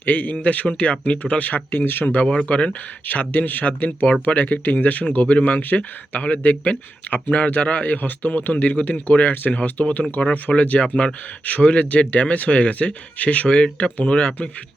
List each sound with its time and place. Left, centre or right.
0.0 s speech: left
2.5 s speech: left
3.1 s speech: left
4.0 s speech: left
10.0 s speech: left